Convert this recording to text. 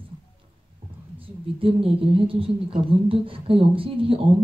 지금 믿음 얘기를 해주시니까 문득 그러니까 영신이.